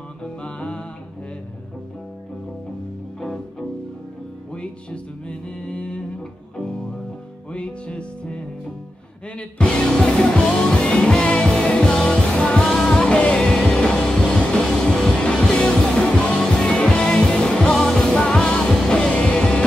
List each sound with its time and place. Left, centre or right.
0.2 s music: left
3.2 s music: centre
4.6 s music: left
7.5 s music: left
9.4 s music: left
16.6 s music: left